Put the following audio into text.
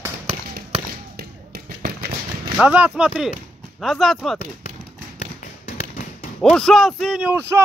Назад смотри! Назад смотри! Ушел синий, ушел!